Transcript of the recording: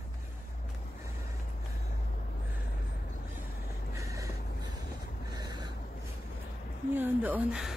Yan doon.